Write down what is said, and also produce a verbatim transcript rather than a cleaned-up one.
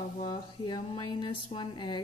M minus one x.